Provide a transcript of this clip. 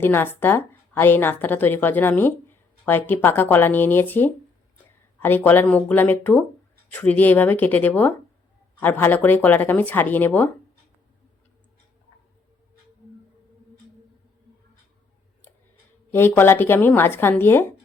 নাস্তা। আর এই নাস্তাটা তৈরি করার জন্য আমি কয়েকটি পাকা কলা নিয়ে নিয়েছি। আর এই কলার মুখগুলো আমি একটু ছুরি দিয়ে এইভাবে কেটে দেব। আর ভালো করে এই কলাটাকে আমি ছাড়িয়ে নেব। এই কলাটিকে আমি মাঝখান দিয়ে